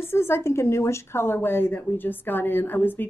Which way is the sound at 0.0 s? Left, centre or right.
Left.